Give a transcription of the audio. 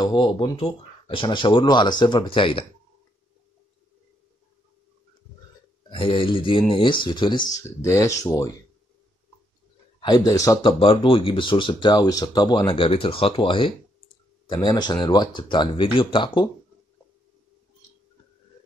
هو Ubuntu عشان اشاور له على ال server بتاعي ده. هي LDNS utils -y. هيبدا يسطب برده ويجيب ال source بتاعه ويسطبه. أنا جريت الخطوة اهي، تمام، عشان الوقت بتاع الفيديو بتاعكم.